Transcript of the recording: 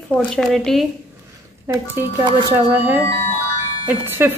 For charity. Let's see क्या बचा हुआ है। It's